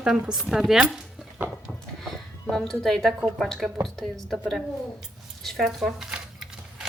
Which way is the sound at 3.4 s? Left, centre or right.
Centre.